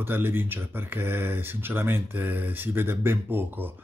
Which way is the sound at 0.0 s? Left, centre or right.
Right.